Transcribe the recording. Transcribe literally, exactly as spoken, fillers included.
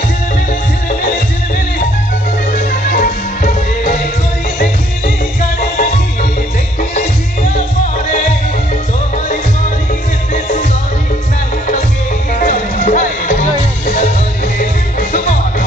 ଝିଲିମିଲି ଝିଲିମିଲି ଝିଲିମିଲି ଏ ଗୋରି ଦେଖିଲି କାଳେ ଦେଖିଲି ଦେଖିଲି ଝିଅ ପରେ ତୋହରି ପରି ଏତେ ସୁନ୍ଦରୀ ନାହିଁ ତ କେହି ଚଳେ। ହାୟ ଧରିନେଲି ତୁମ।